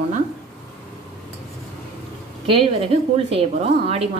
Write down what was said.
கேழ்வரகு கூழ் செய்ய போகிறோம். ஆடி.